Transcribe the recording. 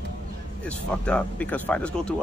It's fucked up because fighters go through